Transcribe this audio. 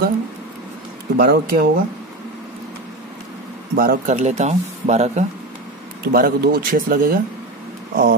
तो 12 का क्या होगा, 12 कर लेता हूँ, 12 का तो 12 को 2 6 लगेगा और।